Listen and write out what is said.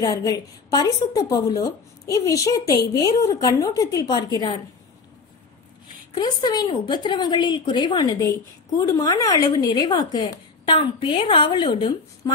பரிசுத்த பவுலோ இவ்விஷயத்தை வேறொரு கண்ணோட்டத்தில் பார்க்கிறார். கிறிஸ்துவின் உபத்திரவங்களில் குறைவானதை கூடுமான அளவு நிறைவாக்க தாம் பேராவலோடும்.